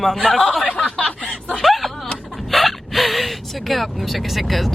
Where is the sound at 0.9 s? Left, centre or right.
Left.